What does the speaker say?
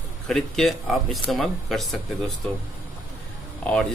खरीद के आप इस्तेमाल कर सकते हैं दोस्तों। और।